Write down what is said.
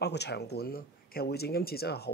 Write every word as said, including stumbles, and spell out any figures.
包括場館咯。其實會展今次真係好。